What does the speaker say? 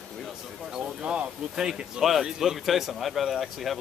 No, so far so good. We'll take it. But let me tell you something. I'd rather actually have